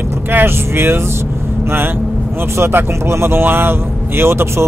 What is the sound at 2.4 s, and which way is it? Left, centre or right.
Speech, right.